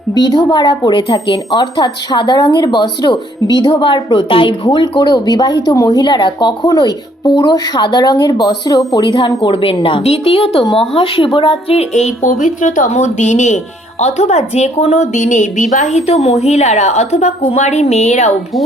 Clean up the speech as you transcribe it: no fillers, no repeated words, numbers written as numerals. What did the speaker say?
বিধবারা পরে থাকেন, অর্থাৎ সাদা রঙের বস্ত্র বিধবার প্রতি। তাই ভুল করেও বিবাহিত মহিলারা কখনোই পুরো সাদা রঙের বস্ত্র পরিধান করবেন না। দ্বিতীয়ত, মহাশিবরাত্রির এই পবিত্রতম দিনে অথবা যে কোনো দিনে বিবাহিত মহিলারা অথবা কুমারী মেয়েরাও ভুল